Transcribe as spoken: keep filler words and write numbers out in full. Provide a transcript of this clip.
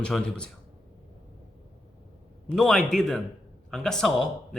저한테 보세요. No, I didn't. 안 갔어. 네.